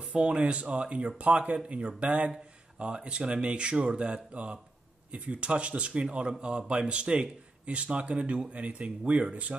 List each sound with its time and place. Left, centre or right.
0.0 s speech: right